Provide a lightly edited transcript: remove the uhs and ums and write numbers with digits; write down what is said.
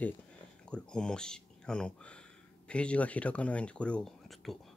で、これ重し。ページが開かないんで、これをちょっと。